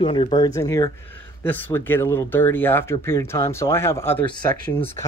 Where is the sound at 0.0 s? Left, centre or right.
Centre.